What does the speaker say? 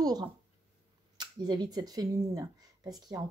Vis-à-vis de cette féminine, parce qu'il y a